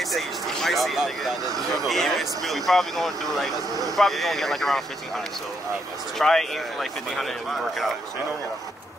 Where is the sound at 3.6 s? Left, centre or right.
Right.